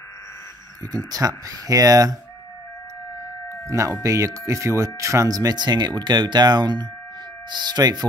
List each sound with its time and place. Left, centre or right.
0.9 s speech: right
4.0 s speech: right